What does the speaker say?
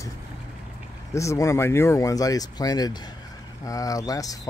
This is one of my newer ones I just planted last fall.